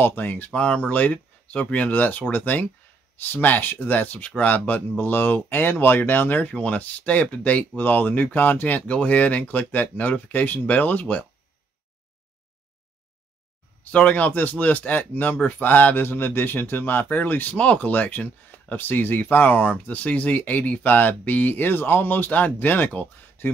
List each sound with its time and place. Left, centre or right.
0.0 s speech: left
0.5 s speech: left
6.5 s speech: left
8.8 s speech: left
13.9 s speech: left